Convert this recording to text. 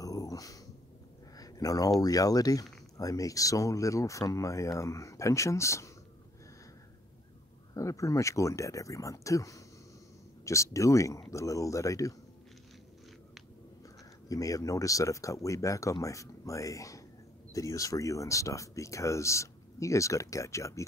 And in all reality, I make so little from my pensions that I pretty much go in debt every month too. Just doing the little that I do. You may have noticed that I've cut way back on my videos for you and stuff because you guys got to catch up. You